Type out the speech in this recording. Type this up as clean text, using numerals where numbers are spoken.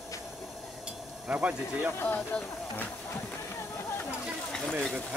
来换姐姐要。那边有个。